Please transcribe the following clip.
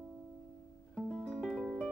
(no speech)